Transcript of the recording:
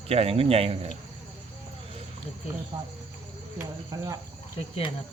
แก่ยังขึ้นใหญ่เลย แก่ แก่นะ